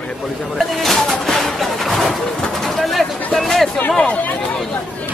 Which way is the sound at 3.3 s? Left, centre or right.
Centre.